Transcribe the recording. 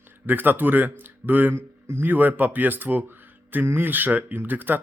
Dyktatury były miłe papiestwu, tym milsze im dyktatury.